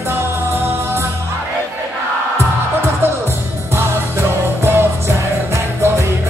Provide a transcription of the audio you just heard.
Vamos todos. Andropov, Chernenko y